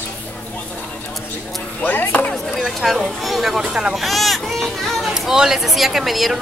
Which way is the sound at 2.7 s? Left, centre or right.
Centre.